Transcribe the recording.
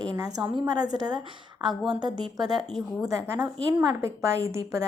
ಏನು ಸ್ವಾಮಿ ಮಹಾರಾಜರ ಆಗುವಂಥ ದೀಪದ ಈ ಹೂದಾಗ ನಾವು ಏನು ಮಾಡಬೇಕಪ್ಪ ಈ ದೀಪದ.